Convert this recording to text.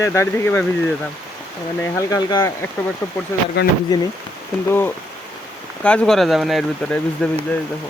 দাঁড়িয়ে থেকে বা ভিজে যেতাম, মানে হালকা হালকা একটু একটু পড়ছে, তার কারণে ভিজিনি, কিন্তু কাজ করা যাবে না এর ভিতরে ভিজতে ভিজতে। দেখো।